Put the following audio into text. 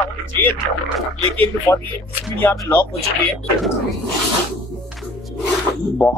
होनी चाहिए थी, लेकिन 48 की स्पीड यहाँ पे लॉक हो चुकी है।